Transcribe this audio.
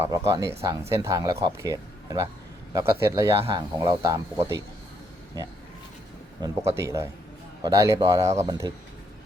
แล้วก็นี่สั่งเส้นทางและขอบเขตเห็นปะแล้วก็เซตระยะห่างของเราตามปกติ เนี่ย เหมือนปกติเลย พอได้เรียบร้อยแล้วก็บันทึก